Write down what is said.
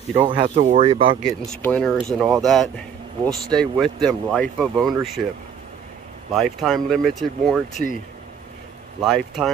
You don't have to worry about getting splinters and all that. We'll stay with them life of ownership. Lifetime limited warranty. Lifetime.